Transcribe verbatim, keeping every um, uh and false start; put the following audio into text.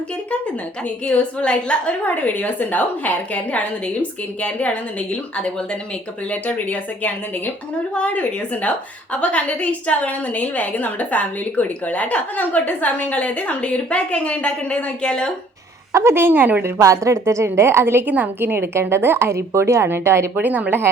കയറി കണ്ടു നോക്കാം. നിങ്ങൾക്ക് യൂസ്ഫുൾ ആയിട്ടുള്ള ഒരുപാട് വീഡിയോസ് ഉണ്ടാവും. ഹെയർ കെയറിന്റെ ആണെന്നുണ്ടെങ്കിലും സ്കിൻ കെയറിന്റെ ആണെന്നുണ്ടെങ്കിലും അതേപോലെ തന്നെ makeup related videos ഒക്കെ ആണെന്നുണ്ടെങ്കിലും അങ്ങനെ ഒരുപാട് വീഡിയോസ് ഉണ്ടാവും. അപ്പോൾ കണ്ടിട്ട് ഇഷ്ടമാവുകയാണെന്നുണ്ടെങ്കിൽ വേഗം നമ്മുടെ ഫാമിലിയിൽ കൂടിക്കോളാം കേട്ടോ. അപ്പോൾ നമുക്ക് ഒട്ടും സമയം കളയാതെ നമ്മുടെ ഈ ഒരു പാക്ക് എങ്ങനെ ഉണ്ടാക്കണ്ടേന്ന് നോക്കിയാലോ. അപ്പോൾ ഇതേ ഞാനിവിടെ ഒരു പാത്രം എടുത്തിട്ടുണ്ട്. അതിലേക്ക് നമുക്കിനി എടുക്കേണ്ടത് അരിപ്പൊടിയാണ് കേട്ടോ. അരിപ്പൊടി നമ്മുടെ.